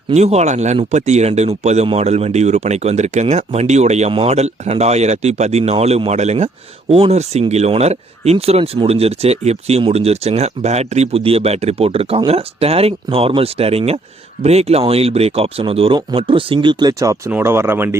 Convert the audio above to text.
New ஹாலாண்டில் 3230 model வண்டி விற்பனைக்கு வந்திருக்குங்க. வண்டியுடைய மாடல் 2014 மாடலுங்க. Owner single owner. Insurance முடிஞ்சிருச்சு, எஃப்சியும் முடிஞ்சிருச்சுங்க. பேட்டரி புதிய பேட்டரி போட்டிருக்காங்க. Steering normal ஸ்டேரிங்க. பிரேக்கில் oil break option வந்து வரும் மற்றும் சிங்கிள் கிளச் ஆப்ஷனோட வர்ற வண்டி.